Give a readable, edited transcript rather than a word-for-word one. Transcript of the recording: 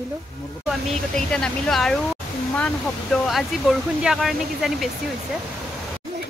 আমি গোটেইকেইটা নামিলোঁ আৰু ইমান শব্দ, আজি বৰষুণ দিয়াৰ কাৰণে কিজানি বেছি হৈছে।